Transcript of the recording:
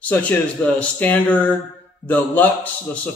such as the Standard, the Lux, the